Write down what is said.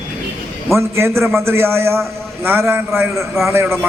മുൻ കേന്ദ്രമന്ത്രിയായ നാരായൺ റാണയുടെ.